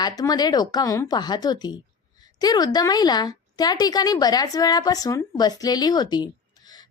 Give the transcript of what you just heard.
आतमध्ये डोकावून पाहत होती. ती वृद्ध महिला त्या ठिकाणी बऱ्याच वेळापासून बसलेली होती.